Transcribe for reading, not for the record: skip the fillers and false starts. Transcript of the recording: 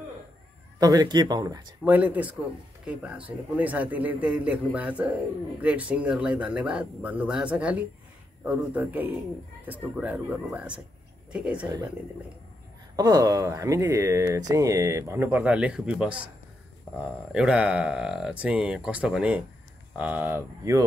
तपाईँले के पाउनु भएको छ? मैले त्यसको केही पाएको छैन। कुनै साथीले त्यही लेख्नु भएको छ, ग्रेट सिङ्गरलाई धन्यवाद भन्नुभएको छ खालि, अरू त केही त्यस्तो कुराहरू गर्नुभएको छैन। ठिकै छ भनिदिएँ मैले। अब हामीले चाहिँ भन्नुपर्दा लेखु विवश एउटा चाहिँ कस्तो भने यो।